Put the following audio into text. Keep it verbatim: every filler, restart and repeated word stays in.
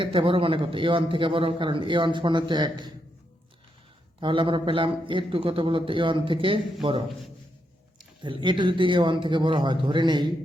এতে বড় মানে কত? এ ওয়ান থেকে বড়, কারণ এ ওয়ান সমান হচ্ছে এক। তাহলে আমরা পেলাম এ টু কত বলতো? এ ওয়ান থেকে বড়। তাহলে এ টু যদি এ ওয়ান থেকে বড় হয়, ধরে নেই।